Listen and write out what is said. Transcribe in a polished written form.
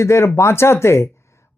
বাঁচাতে।